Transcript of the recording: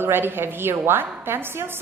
Already have year 1 pencils.